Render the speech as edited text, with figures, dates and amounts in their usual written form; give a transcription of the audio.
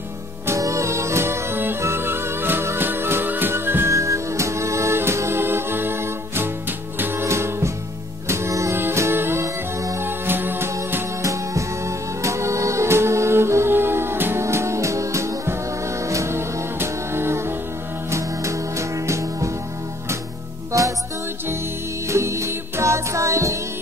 Pas तुजी प्रासायली.